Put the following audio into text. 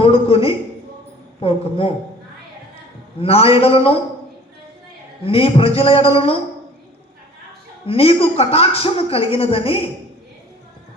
తోడుకొని పోకుము. నా ఎడలను నీ ప్రజల ఎడలను నీకు కటాక్షము కలిగినదని.